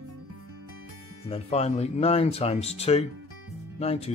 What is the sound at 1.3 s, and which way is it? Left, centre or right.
Speech, centre.